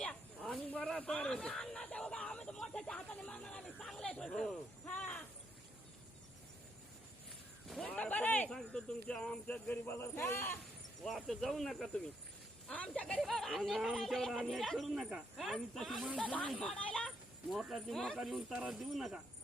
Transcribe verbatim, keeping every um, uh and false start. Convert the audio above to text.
आम्ही बरा तयार आम्ही अन्नाच्या उगा आम्ही तर मोठ्याच्या हाताने मारणार, आम्ही चांगले आहेत हो. हा. उलटं बरं आहे. सांगतो तुमच्या आमच्या गरीबाला हा. वाट जाऊ नका तुम्ही. आमच्या गरीबावर आणि अन्याय करायला आमच्यावर अन्याय करू नका. आम्ही तशी माणसं आमचं धान नाही. मोडायला. मोकाची मोकार येऊन त्रास देऊ नका.